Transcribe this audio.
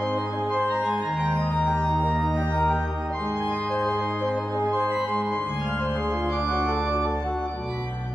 (no speech)